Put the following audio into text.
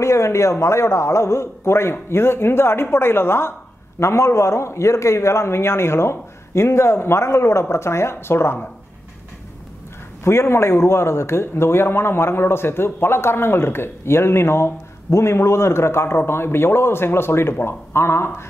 பொழிய வேண்டிய மழையோட அளவு குறையும். இந்த அடிப்படையில் தான் நம்மாழ்வாரும் இயற்கை வேளாண் விஞ்ஞானிகளும் இந்த மரங்களோட பிரச்சனையை சொல்கிறாங்க. புயல் மழை உருவாகிறதுக்கு இந்த உயரமான மரங்களோட சேர்த்து பல காரணங்கள் இருக்குது. எல்னினோ, பூமி முழுவதும் இருக்கிற காற்றோட்டம், இப்படி எவ்வளோ விஷயங்களை சொல்லிட்டு போகலாம். ஆனால்